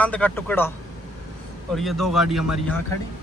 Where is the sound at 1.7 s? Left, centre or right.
Centre.